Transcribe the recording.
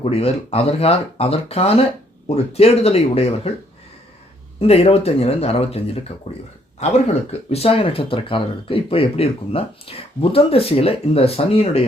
கூடியவர், அதற்கான ஒரு தேடுதலை உடையவர்கள் இந்த 25லேருந்து 65 இருக்கக்கூடியவர்கள். அவர்களுக்கு விசாக நட்சத்திரக்காரர்களுக்கு இப்போ எப்படி இருக்கும்னா, புதன் திசையில் இந்த சனியினுடைய